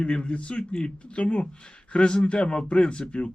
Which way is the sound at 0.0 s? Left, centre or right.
Left.